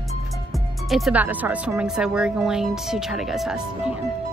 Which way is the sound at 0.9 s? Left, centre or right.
Centre.